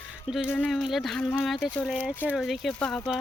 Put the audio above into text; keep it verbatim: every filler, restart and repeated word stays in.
দুজনে মিলে ধান ভাঙাতে চলে গেছে, আর ওদিকে বাবা।